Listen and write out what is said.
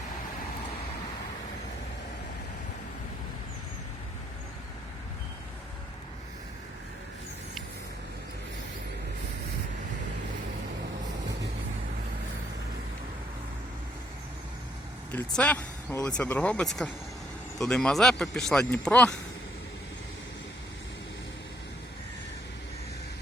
Кільце, вулиця Дрогобицька, туди Мазепи пішла, Дніпро.